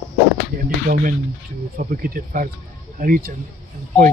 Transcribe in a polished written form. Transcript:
The MDA government to fabricated facts reach a point.